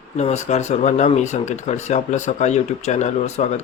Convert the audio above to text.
नमस्कार सर्वांना, मी संकेत खडसे आपलं सकाळ यूट्यूब चॅनलवर स्वागत.